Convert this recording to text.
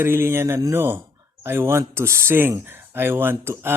Sarili niya na, "No, I want to sing, I want to